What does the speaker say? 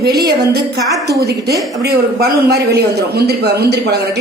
வெளியே வந்து காற்று ஊதிக்கிட்டு அப்படியே ஒரு பலூன் மாதிரி வெளியே வந்துடும். முந்திரி பழம்.